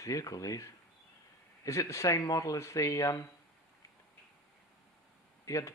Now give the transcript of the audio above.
Vehicle, these. Is it the same model as the you had the